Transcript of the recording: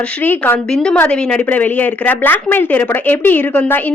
ஸ்ரீகாந்த், பிந்து மாதவி நடிப்புல வெளியே இருக்கிற பிளாக்மெயில் திரைப்படம் எப்படி இருக்கும் தான்.